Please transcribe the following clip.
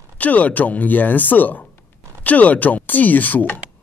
这种颜色，这种技术。